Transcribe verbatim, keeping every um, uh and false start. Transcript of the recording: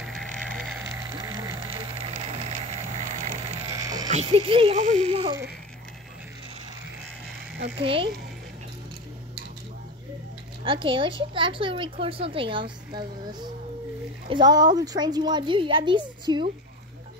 I think they already know. Okay. Okay, let's just actually record something else than this. Is that all the trains you want to do? You got these two.